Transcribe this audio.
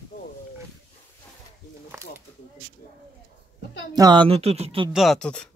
Именно сплав такой конкретный. А, ну тут да, тут.